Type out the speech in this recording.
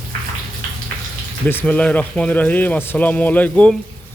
বিসমিল্লাহির রহমানির রহিম। আসসালামু আলাইকুম।